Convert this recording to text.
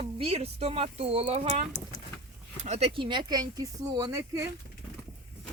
Набір стоматолога. Отакі м'якенькі слоники.